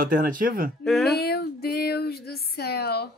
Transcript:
Alternativa? É. Meu Deus do céu.